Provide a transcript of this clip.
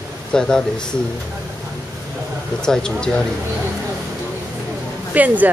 在他累世的债主家里。变人。